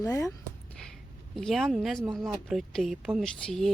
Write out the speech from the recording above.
Але я не змогла пройти поміж цією.